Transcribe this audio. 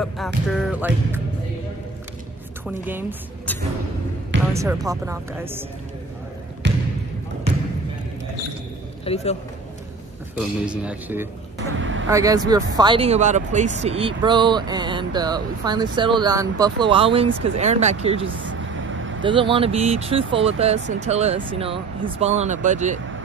After like 20 games, I started popping off, guys. How do you feel? I feel amazing, actually. All right, guys, we were fighting about a place to eat, bro, and we finally settled on Buffalo Wild Wings because Aaron back here just doesn't want to be truthful with us and tell us, you know, he's balling on a budget.